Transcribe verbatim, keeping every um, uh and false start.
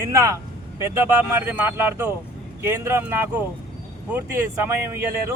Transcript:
నిన్న పెద్ద బామ్మర్ది మాట్లాడుతూ కేంద్రం నాకు పూర్తి సమయం ఇవ్వలేరు.